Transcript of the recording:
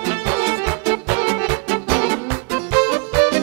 (no speech)